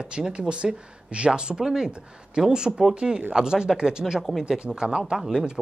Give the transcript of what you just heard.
Creatina que você já suplementa. Porque vamos supor que a dosagem da creatina eu já comentei aqui no canal, tá? Lembra de